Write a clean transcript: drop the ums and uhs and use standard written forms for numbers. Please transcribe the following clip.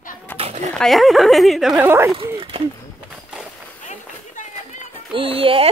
Allá, mi me voy. Y